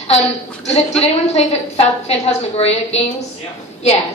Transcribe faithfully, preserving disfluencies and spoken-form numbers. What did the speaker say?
Um, did, it, did anyone play the Phantasmagoria games? Yeah. Yeah.